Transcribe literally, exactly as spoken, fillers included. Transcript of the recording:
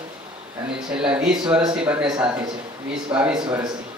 અને છેલ્લા વીસ વર્ષથી બંને સાથે છે, વીસ બાવીસ વર્ષથી.